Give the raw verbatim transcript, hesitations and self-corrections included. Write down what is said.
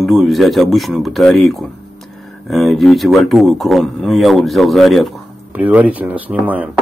Взять обычную батарейку девятивольтовую крон. Ну, я вот взял зарядку. Предварительно снимаем.